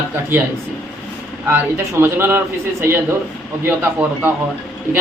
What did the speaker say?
কাটিয়ে আইছি। আর এটা সমালোচনার পিছে চাইয়া ধর অজ্ঞতা কর ওটা কর।